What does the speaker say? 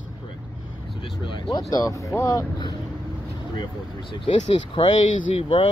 Correct. So just relax. What the fuck? 304, 360. This is crazy, bro.